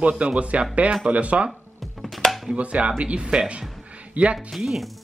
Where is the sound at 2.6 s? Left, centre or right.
Right.